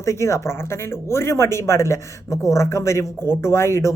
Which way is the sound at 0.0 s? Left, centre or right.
Left.